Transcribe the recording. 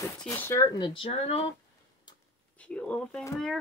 The t-shirt and the journal. Cute little thing there.